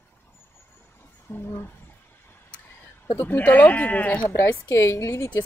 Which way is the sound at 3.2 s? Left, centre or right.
Left.